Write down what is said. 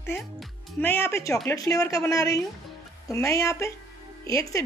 मैं यहाँ पे चॉकलेट फ्लेवर का बना रही हूँ, तो मैं यहाँ पे 1 से